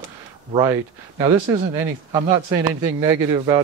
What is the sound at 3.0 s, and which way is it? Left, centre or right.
Speech, centre.